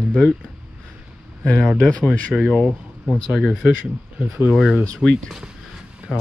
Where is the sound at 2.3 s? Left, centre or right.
Centre.